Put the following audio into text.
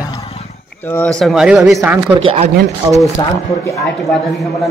तो संगवारी हो, अभी सान खोर के आ गेन और सान खोर के आए के बाद अभी हमला।